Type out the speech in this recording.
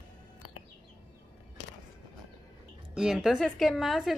Y entonces, ¿qué más es